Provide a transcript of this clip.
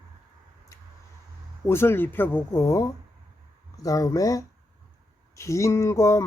옷을 입혀보고 그 다음에 긴 거.